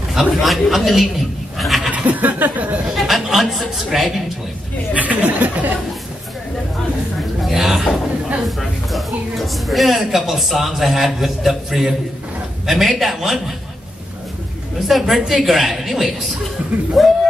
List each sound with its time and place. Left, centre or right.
0.1 s a woman's voice: centre
1.9 s a sound: right
2.9 s a woman's voice: centre
4.9 s speech: right
7.4 s a man's voice: centre
14.8 s a woman's voice: centre